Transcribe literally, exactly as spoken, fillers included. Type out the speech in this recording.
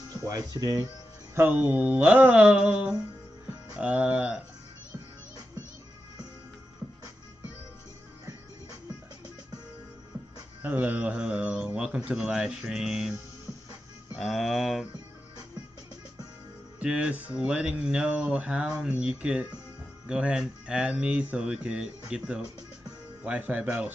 Twice today. Hello. Uh, hello, hello. Welcome to the live stream. Um, just letting know how you could go ahead and add me so we could get the Wi-Fi battle.